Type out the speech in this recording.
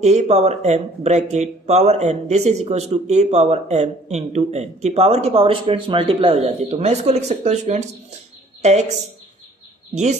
A power m bracket power n this is equals to a power m into n, कि power के power students multiply हो जाती है। तो मैं इसको लिख सकता हूँ स्टूडेंट्स x, ये।